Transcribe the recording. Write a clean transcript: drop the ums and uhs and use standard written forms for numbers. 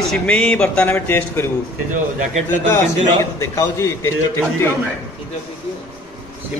ସିମେଇ ବର୍ତ୍ତମାନ ଆମେ ଟେଷ୍ଟ କରିବୁ। ସେ ଯୋଉ ଜ୍ୟାକେଟଟା ତ ଦେଖାଉଛି ଟେଷ୍ଟି ଟେଷ୍ଟି।